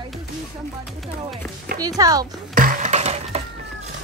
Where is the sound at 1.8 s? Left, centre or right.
Centre.